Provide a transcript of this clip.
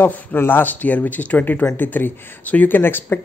Of last year, which is 2023. So you can expect.